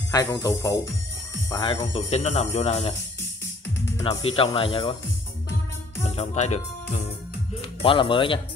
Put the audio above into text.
Hai con tụ phụ và hai con tụ chính nó nằm chỗ nào nha, nó nằm phía trong này nha các bác, mình không thấy được nhưng quá là mới nha.